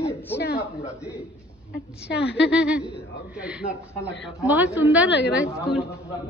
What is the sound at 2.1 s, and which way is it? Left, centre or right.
Speech, left.